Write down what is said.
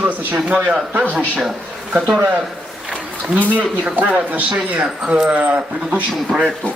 Очередное торжище, которое не имеет никакого отношения к предыдущему проекту.